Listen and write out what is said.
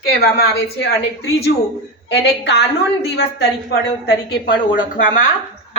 કહેવામાં આવે છે. અને ત્રીજું, એને કાનૂન દિવસ તરીકે પણ ઓળખવામાં.